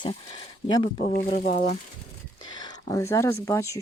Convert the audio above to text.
Я би повивривала. Але зараз бачу,